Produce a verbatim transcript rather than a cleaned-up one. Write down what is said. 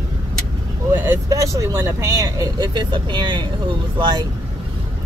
Especially when a parent, if it's a parent who's like